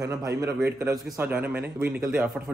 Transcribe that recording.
है ना भाई मेरा वेट करा, उसके साथ जाना मैंने, तो भाई निकलते हैं फटाफट।